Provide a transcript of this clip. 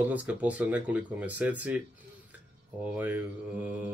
Odlaska posle nekoliko meseci,